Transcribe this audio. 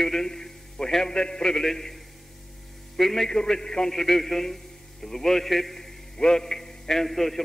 Students who have that privilege will make a rich contribution to the worship, work, and social.